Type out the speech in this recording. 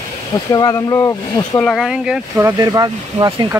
उसके बाद हम लोग उसको लगाएंगे थोड़ा देर बाद वॉशिंग।